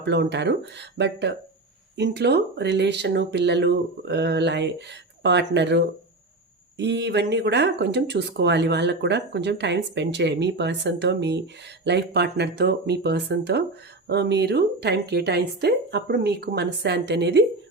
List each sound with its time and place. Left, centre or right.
0.0 s speech: right